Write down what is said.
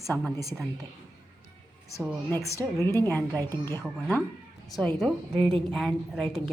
ಸಂಬಂಧಿಸಿದಂತೆ. So next reading and ರೈಟಿಂಗ್ಗೆ ಹೋಗೋಣ. So ಇದು ರೀಡಿಂಗ್ ಆ್ಯಂಡ್ ರೈಟಿಂಗ್ಗೆ.